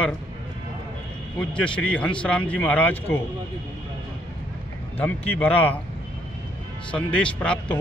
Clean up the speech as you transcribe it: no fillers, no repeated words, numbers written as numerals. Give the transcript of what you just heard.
पूज्य श्री हंसराम जी महाराज को धमकी भरा संदेश प्राप्त।